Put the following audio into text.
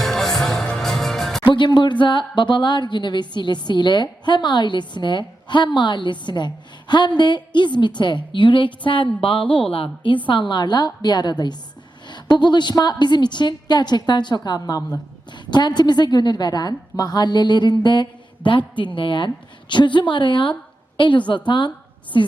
Bugün burada Babalar Günü vesilesiyle hem ailesine hem mahallesine hem de İzmit'e yürekten bağlı olan insanlarla bir aradayız. Bu buluşma bizim için gerçekten çok anlamlı. Kentimize gönül veren, mahallelerinde dert dinleyen, çözüm arayan, el uzatan.